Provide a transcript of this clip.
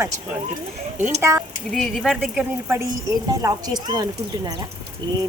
మర్చిపోవద్దు. ఏంటా ఇది రివర్ దగ్గర నిలబడి ఏంటా లాక్ చేస్తున్నావు అనుకుంటున్నారా? ఏం